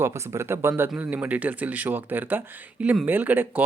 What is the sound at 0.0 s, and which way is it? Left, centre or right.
Speech, right.